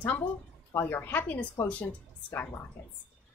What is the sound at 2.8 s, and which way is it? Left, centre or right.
Speech, left.